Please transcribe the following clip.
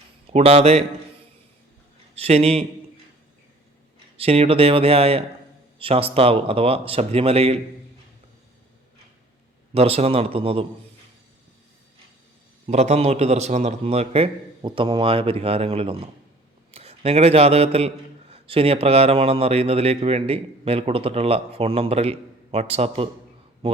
കൂടാതെ ശനിയുടെ ദേവതയായ ശാസ്താവ് അഥവാ ശബരിമലയിൽ ദർശനം നടത്തുന്നതും വ്രതം നോറ്റ് ദർശനം നടത്തുന്നതൊക്കെ ഉത്തമമായ പരിഹാരങ്ങളിലൊന്നാണ്. നിങ്ങളുടെ ജാതകത്തിൽ ശനി എപ്രകാരമാണെന്നറിയുന്നതിലേക്ക് വേണ്ടി മേൽക്കൊടുത്തിട്ടുള്ള ഫോൺ നമ്പറിൽ വാട്സാപ്പ്.